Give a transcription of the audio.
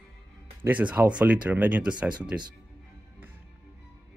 This is half a liter, imagine the size of this.